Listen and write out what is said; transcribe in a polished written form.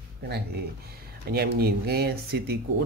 Cái này thì anh em nhìn cái City cũ.